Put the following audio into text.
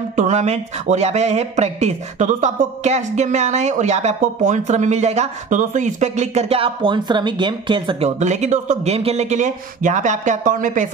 Tournament और यहाँ पे है प्रैक्टिस। तो दोस्तों आपको कैश गेम में आना है और यहाँ पे आपको पॉइंट्स रमी मिल जाएगा। तो दोस्तों इस पे क्लिक करके आप points rummy game खेल सकते हो। तो लेकिन दोस्तों गेम खेलने के लिए यहाँ पे आपके अकाउंट में पैसा